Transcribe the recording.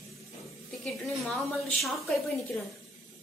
இதை கேட்டோடனே மாமல்லர் ஷாக் ஆகி போய் நிற்கிறார்.